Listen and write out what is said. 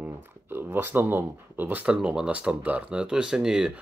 В остальном она стандартная. То есть они